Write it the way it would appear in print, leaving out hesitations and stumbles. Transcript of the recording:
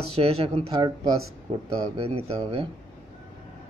শেষ, এখন third pass করতে হবে, নিতে হবে।